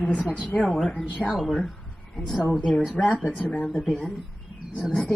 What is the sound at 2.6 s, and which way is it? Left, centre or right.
Speech, centre.